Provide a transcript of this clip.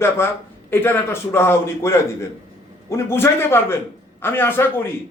ব্যাপার, এটার একটা সুরাহা উনি করে দিবেন, উনি বুঝাইতে পারবেন। আমি আশা করি।